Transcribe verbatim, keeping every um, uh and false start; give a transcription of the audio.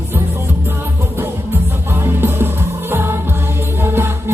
ฟ้าใหม่แล้วละ